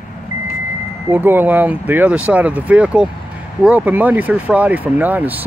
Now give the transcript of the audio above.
We'll go along the other side of the vehicle. We're open Monday through Friday from 9 to